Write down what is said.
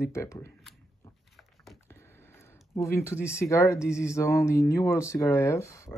Pepper. Moving to this cigar, this is the only New World cigar I have.